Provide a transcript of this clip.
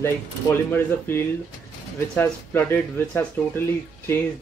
Like polymer is a field which has flooded, which has totally changed.